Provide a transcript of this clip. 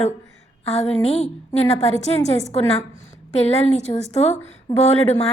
ఆవిడ్ని నిన్న పరిచయం చేసుకున్నా. పిల్లల్ని చూస్తూ బోలెడు.